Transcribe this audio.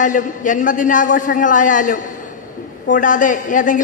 ജന്മദിനാഘോഷങ്ങളായാലും കൂടാതെ ഏതെങ്കിലും.